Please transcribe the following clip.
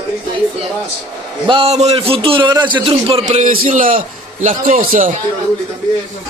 Vamos del futuro, gracias Trump por predecir las cosas.